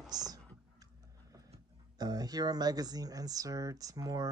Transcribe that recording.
Hero magazine inserts, more.